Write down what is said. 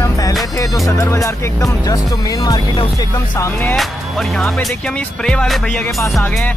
हम पहले थे जो सदर बाजार के एकदम जस्ट जो मेन मार्केट है उसके एकदम सामने है। और यहाँ पे देखिए हम ये स्प्रे वाले भैया के पास आ गए हैं।